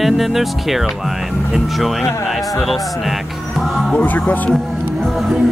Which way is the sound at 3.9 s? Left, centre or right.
Left.